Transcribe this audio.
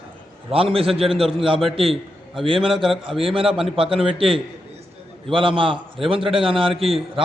Wrong message చేయడం జరుగుతుంది. కాబట్టి అవి ఏమైనా పని పక్కన పెట్టి ఇవాళ మా రేవంత్ రెడ్డి గారికి.